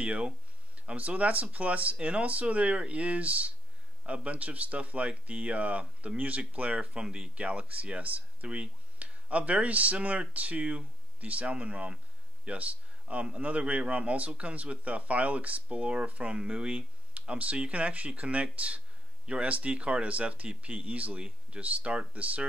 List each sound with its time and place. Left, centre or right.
0.0 s speech: right